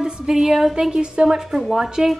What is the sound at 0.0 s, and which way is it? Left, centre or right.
Speech, centre.